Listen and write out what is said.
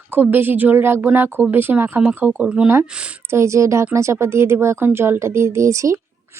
খুব বেশি ঝোল রাখবো না, খুব বেশি মাখা মাখাও করবো না। তো এই যে ঢাকনা চাপা দিয়ে দেবো, এখন জলটা দিয়ে দিয়েছি।